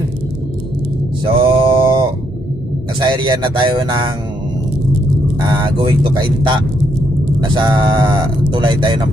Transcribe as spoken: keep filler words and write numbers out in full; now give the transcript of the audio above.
So, nasa area na tayo ng uh, going to Cainta. Nasa tulay tayo ng